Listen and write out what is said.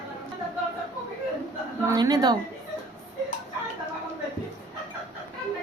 এনে দাও।